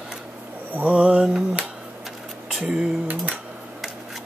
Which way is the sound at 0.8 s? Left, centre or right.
Right.